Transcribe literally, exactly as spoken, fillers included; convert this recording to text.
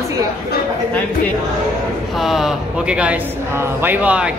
Okay guys, viva.